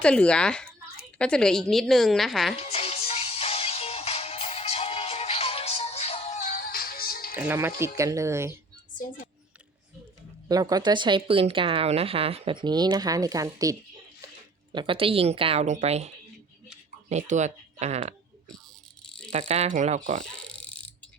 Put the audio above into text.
จะเหลืออีกนิดนึงนะคะ เรามาติดกันเลย เราก็จะใช้ปืนกาวนะคะ แบบนี้นะคะในการติด เราก็จะยิงกาวลงไป ในตัว ตะกร้าของเราก่อน